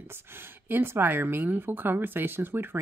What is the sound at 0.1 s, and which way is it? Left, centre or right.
Speech, right.